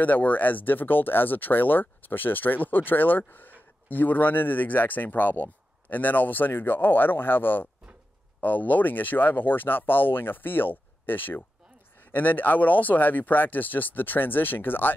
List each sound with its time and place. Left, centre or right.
0.0 s speech: left